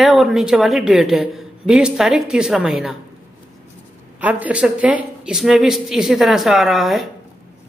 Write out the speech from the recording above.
और नीचे वाली डेट है 20 तारीख तीसरा महीना। आप देख सकते हैं इसमें भी इसी तरह से आ रहा है।